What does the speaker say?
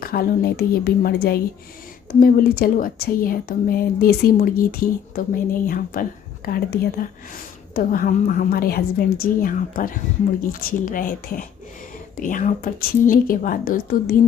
खा लो, नहीं तो ये भी मर जाएगी। तो मैं बोली चलो अच्छा ही है। तो मैं देसी मुर्गी थी तो मैंने यहाँ पर काट दिया था। तो हम हमारे हस्बैंड जी यहाँ पर मुर्गी छील रहे थे। तो यहाँ पर छीलने के बाद दोस्तों दिन।